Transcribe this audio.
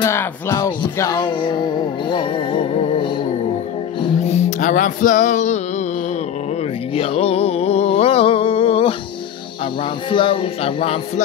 Flows, yo. I rhyme flows, yo. I rhyme flows, I rhyme flows.